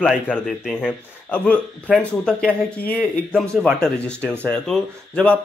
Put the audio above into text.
Apply कर देते हैं। अब फ्रेंड्स होता क्या है कि ये एकदम से वाटर रेजिस्टेंस है, तो जब आप